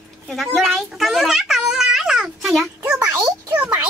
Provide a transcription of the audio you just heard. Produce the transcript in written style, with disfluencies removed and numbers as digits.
Vô đây. Con muốn khóc, con muốn nói luôn. Sao vậy? Thứ bảy.